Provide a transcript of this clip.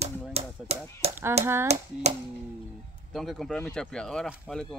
Lo venga a sacar. Ajá. Y tengo que comprar mi chapeadora, vale como